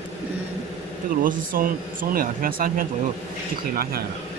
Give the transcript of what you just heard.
这个螺丝松两圈、三圈左右就可以拉下来了。